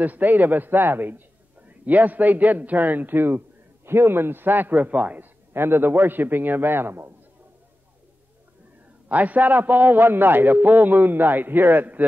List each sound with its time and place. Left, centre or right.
0.0 s a man's voice: right
9.1 s a man's voice: right